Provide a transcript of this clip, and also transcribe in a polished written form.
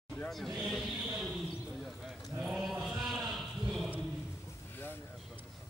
Nawaomba sana tuwe watulivu.